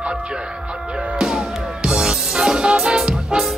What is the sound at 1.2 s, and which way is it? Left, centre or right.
Music, centre.